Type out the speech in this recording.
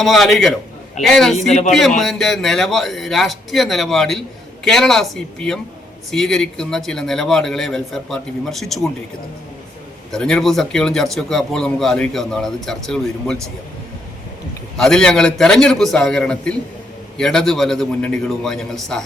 നമുക്ക് ആലോചിക്കാലോ. ഏതാ CPM-ന്റെ രാഷ്ട്രീയ നിലപാടിൽ കേരള CPM സ്വീകരിക്കുന്ന ചില നിലപാടുകളെ വെൽഫെയർ പാർട്ടി വിമർശിച്ചുകൊണ്ടിരിക്കുന്നുണ്ട്. തെരഞ്ഞെടുപ്പ് സഖ്യങ്ങളും ചർച്ചയൊക്കെ അപ്പോൾ നമുക്ക് ആലോചിക്കാവുന്നതാണ്. അത് ചർച്ചകൾ വരുമ്പോൾ ചെയ്യാം. അതിൽ ഞങ്ങൾ തെരഞ്ഞെടുപ്പ് സഹകരണത്തിൽ ഇടത് വലത് മുന്നണികളുമായി ഞങ്ങൾ.